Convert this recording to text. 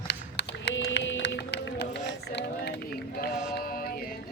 Shri Guru ಬಸವಲಿಂಗಾಯ.